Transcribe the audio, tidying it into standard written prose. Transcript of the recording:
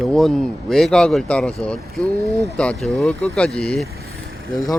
정원 외곽을 따라서 쭉 다 저 끝까지 연산.